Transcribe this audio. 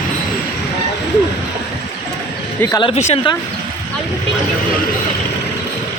ఈ colour fish ఎంత? అది 50 రూపీస్.